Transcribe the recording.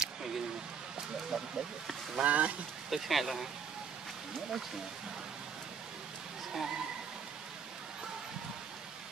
មិនគេ បាយ ទៅឆ្ងាយឡើយ មកដល់ឆ្ងាយ។ ឆ្ងាយ។